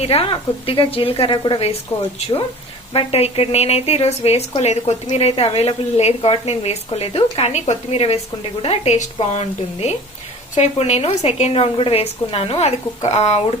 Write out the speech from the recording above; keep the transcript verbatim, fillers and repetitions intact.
కొద్దిగా జీలకర్ర కూడా వేసుకోవచ్చు. బట్ ఇక్కడ నేనైతే ఈరోజు వేసుకోలేదు, కొత్తిమీర అయితే అవైలబుల్ లేదు కాబట్టి నేను వేసుకోలేదు. కానీ కొత్తిమీర వేసుకుంటే కూడా టేస్ట్ బాగుంటుంది. సో ఇప్పుడు నేను సెకండ్ రౌండ్ కూడా వేసుకున్నాను. అది కుక్ ఉడక.